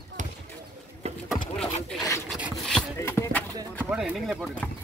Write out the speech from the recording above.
போடுங்க, நீங்களே போடுங்க.